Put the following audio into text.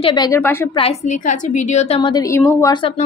ব্যাগের পাশে প্রাইস লেখা আছে। ভিডিওতে আমাদের ইমো হোয়াটসঅ্যাপ।